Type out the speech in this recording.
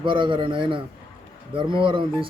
సుబ్బారావు గారు ఆయన ధర్మవరం.